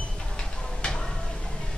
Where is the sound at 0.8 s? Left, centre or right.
Left.